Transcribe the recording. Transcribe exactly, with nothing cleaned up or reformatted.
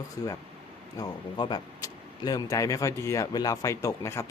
ก็คือแบบ โอ้ผมก็แบบ เริ่มใจไม่ค่อยดีอะเวลาไฟตกนะครับ